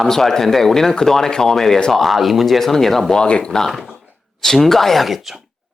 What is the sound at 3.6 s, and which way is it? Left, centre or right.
Speech, centre.